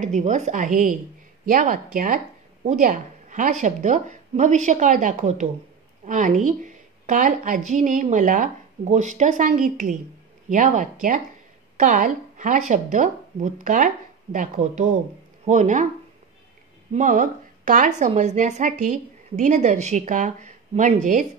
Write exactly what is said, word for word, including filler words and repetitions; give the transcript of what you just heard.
दिवस आहे. या वाक्यात उद्या हा शब्द भविष्यकाळ दाखवतो आणि काल आजीने मला गोष्ट सांगितली या वाक्यात काल हा शब्द भूतकाळ दाखवतो, हो ना? मग काळ समजण्यासाठी दिनदर्शिका म्हणजेच.